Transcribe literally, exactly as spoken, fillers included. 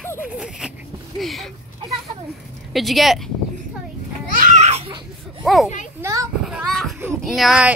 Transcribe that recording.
I got something. What'd you get? Whoa. No. All right.